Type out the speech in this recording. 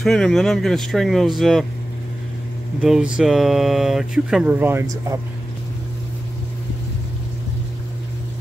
Between them, then I'm going to string those cucumber vines up.